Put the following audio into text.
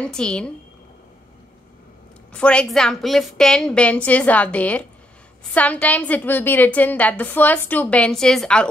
For example, if 10 benches are there, sometimes it will be written that the first two benches are